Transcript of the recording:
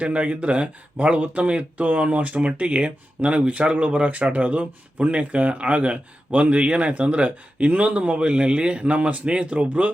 ಆಗಿದ್ರೆ ಭಾಳ ಉತ್ತಮ ಇತ್ತು ಅನ್ನುವಷ್ಟ್ರ ಮಟ್ಟಿಗೆ ನನಗೆ ವಿಚಾರಗಳು ಬರೋಕೆ ಸ್ಟಾರ್ಟ್ ಆದವು. ಪುಣ್ಯಕ್ಕೆ ಆಗ ಒಂದು ಏನಾಯ್ತಂದ್ರೆ, ಇನ್ನೊಂದು ಮೊಬೈಲ್ನಲ್ಲಿ ನಮ್ಮ ಸ್ನೇಹಿತರೊಬ್ಬರು.